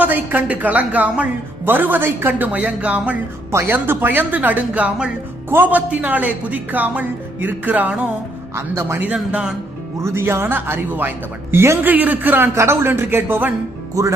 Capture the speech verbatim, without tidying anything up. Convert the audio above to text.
போவதைக் கண்டு கலங்காமல், வருவதைக் கண்டு மயங்காமல், பயந்து பயந்து நடுங்காமல், கோபத்தினாலே குதிக்காமல் இருக்கிறானோ அந்த மனிதன்தான் உறுதியான அறிவு வாய்ந்தவன். எங்கு இருக்கிறான் கடவுள் என்று கேட்பவன் குருடன்.